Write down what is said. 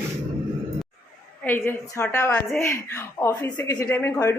এই যে 6টা বাজে, অফিস থেকে সেটা আমি ঘরে।